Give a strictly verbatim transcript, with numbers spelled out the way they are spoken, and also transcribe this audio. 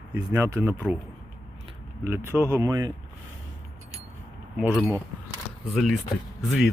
І зняти напругу. Для цього ми можемо залізти звідси.